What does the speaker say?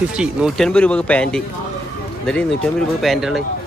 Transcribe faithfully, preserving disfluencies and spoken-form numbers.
Fifty, നൂറ്റൻപത് രൂപക്ക് pant. എന്നിട്ട് നൂറ്റമ്പത് രൂപക്ക് പാൻറ്റുള്ളത്.